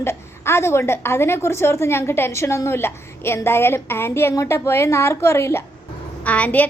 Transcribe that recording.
അതുകൊണ്ട് അതിനെക്കുറിച്ച് ഓർത്ത് ഞങ്ങൾക്ക് ടെൻഷനൊന്നുമില്ല. എന്തായാലും ആൻറ്റി എങ്ങോട്ടാ പോയെന്ന് ആർക്കും അറിയില്ല. ആൻറ്റിയെ.